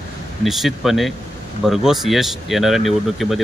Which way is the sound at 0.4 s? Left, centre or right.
Centre.